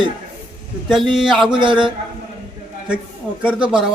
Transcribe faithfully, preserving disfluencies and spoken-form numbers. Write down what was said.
त्यांनी अगोदर हे कर्ज भरावा.